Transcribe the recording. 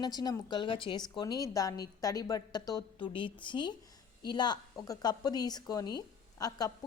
చిన్న చిన్న ముక్కలుగా చేసుకొని దాన్ని తడి బట్టతో తుడిచి ఇలా ఒక కప్పు తీసుకొని ఆ కప్పు.